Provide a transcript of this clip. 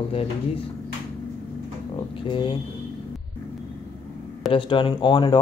The LEDs. Okay, it is turning on and